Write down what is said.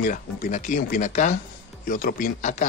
Mira, un pin aquí, un pin acá y otro pin acá.